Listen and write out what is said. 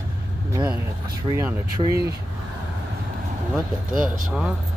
Yeah, I got three on the tree. Look at this, huh?